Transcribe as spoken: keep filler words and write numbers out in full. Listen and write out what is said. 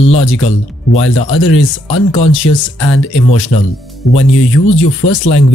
Logical, while the other is unconscious and emotional. When you use your first language,